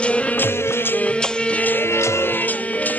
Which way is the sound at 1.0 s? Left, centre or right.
Left.